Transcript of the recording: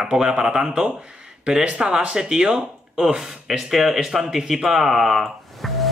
Tampoco era para tanto. Pero esta base, tío, uff, esto anticipa.